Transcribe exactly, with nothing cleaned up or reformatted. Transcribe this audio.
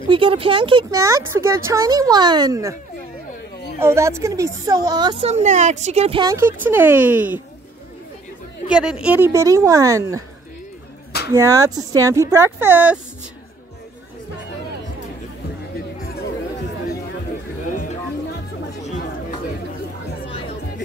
We get a pancake, Max. We get a tiny one. Oh, that's gonna be so awesome, Max. You get a pancake today. You get an itty bitty one. Yeah, it's a Stampede breakfast.